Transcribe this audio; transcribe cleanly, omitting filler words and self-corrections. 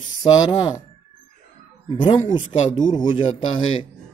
सारा भ्रम उसका दूर हो जाता है।